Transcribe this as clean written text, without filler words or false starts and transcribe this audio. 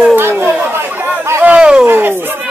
Oh!